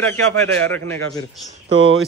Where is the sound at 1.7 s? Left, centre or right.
Right.